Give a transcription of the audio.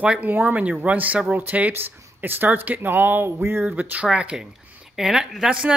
Quite warm and you run several tapes, it starts getting all weird with tracking. And that's not